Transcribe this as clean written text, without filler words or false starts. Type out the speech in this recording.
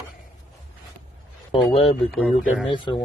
Away because you can miss it.